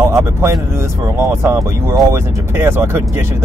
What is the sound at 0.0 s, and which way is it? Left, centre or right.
Speech, centre.